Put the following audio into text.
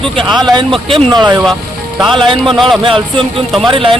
કે આ લાઈનમાં કેમ નળ આવ્યા? તો આ લાઈનમાં નળ અમે હાલશું એમ કહ્યું, તમારી લાઈન.